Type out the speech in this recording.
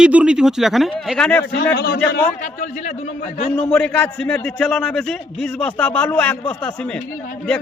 কি দুর্নীতি হচ্ছিল এখানে? এখানে সিমেন্ট দিচ্ছে কম, 2 নম্বরই কাজ, সিমেন্ট দিচ্ছিল না বেশি, 20 বস্তা বালু, 1 বস্তা সিমেন্ট। দিয়ে।